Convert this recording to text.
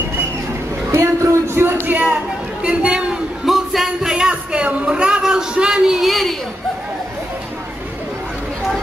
Pentru Georgia cântăm mulți ani trăiască, Mravaljani Ieri!